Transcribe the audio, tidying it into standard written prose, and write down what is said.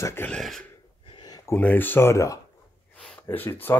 Kun ei sada. Ja sit.